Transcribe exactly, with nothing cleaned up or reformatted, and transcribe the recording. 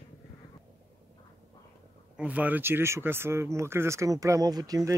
Vă arăt cireșul ca să mă credeți că nu prea am avut timp de